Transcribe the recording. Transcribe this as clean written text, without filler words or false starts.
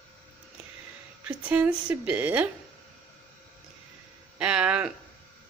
Pretends to be.